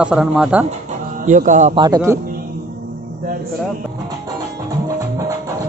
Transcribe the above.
అనమాట ఈ యొక్క పాటకి.